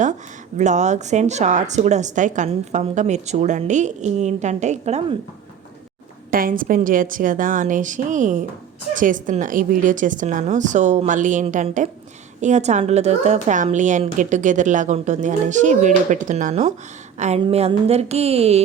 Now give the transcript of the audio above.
Vlogs and shorts కూడా వస్తాయి, కన్ఫామ్గా మీరు చూడండి. ఏంటంటే ఇక్కడ టైం స్పెండ్ చేయొచ్చు కదా అనేసి చేస్తున్నా, ఈ వీడియో చేస్తున్నాను. సో మళ్ళీ ఏంటంటే ఇక చాలా రోజుల తర్వాత family and get together లాగా ఉంటుంది అనేసి వీడియో పెడుతున్నాను. అండ్ మీ అందరికీ.